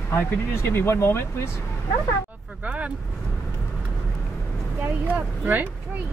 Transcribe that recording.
Hi, could you just give me one moment, please? No problem. For God. Yeah, you have Right?